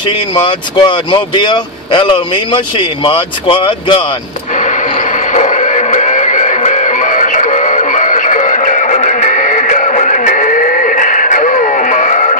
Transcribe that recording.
Machine, Mod Squad Mobile. Hello, Mean Machine, Mod Squad gone. Mod Squad, top of the day, top of the day. Hello, Mod.